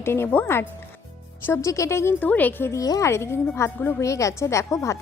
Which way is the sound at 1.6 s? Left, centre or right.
Left.